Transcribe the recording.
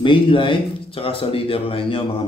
Main line tsaka sa leader line nyo mga